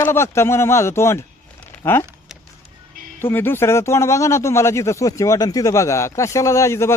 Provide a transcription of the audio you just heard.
कशाला बघता म्हण माझं तोंड? हा, तुम्ही दुसऱ्याचं तोंड बघा ना, तुम्हाला जिथं स्वच्छ वाटन तिथं बघा. कशाला जायचं बघ.